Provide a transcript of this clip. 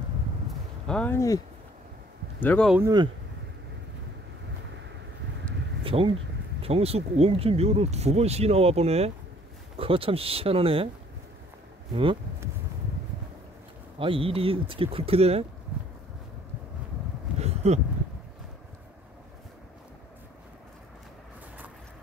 아니, 내가 오늘 경숙 옹주 묘를 두 번씩이나 와보네. 그거 참 희한하네. 응? 아, 일이 어떻게 그렇게 되네?